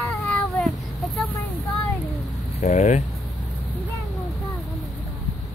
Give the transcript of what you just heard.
It's on my garden. Okay. You can't go.